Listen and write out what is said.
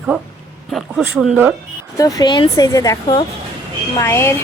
খুব সুন্দর। তো ফ্রেন্ডস, এই যে দেখো মায়ের।